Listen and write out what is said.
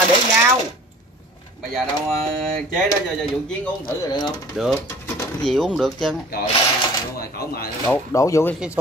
Để rau. Bây giờ đâu chế đó cho Vũ Chiến uống thử rồi được không? Được. Cái gì uống được chứ. Rồi luôn rồi, khỏi mời luôn. Đổ vô cái.